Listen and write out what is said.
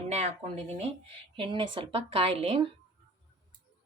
ಎಣ್ಣೆ ಹಾಕ್ಕೊಂಡಿದ್ದೀನಿ. ಎಣ್ಣೆ ಸ್ವಲ್ಪ ಕಾಯಲಿ.